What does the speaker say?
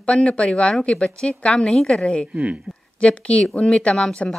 संपन्न परिवारों के बच्चे काम नहीं कर रहे, जबकि उनमें तमाम।